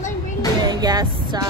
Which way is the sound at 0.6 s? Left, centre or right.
Centre.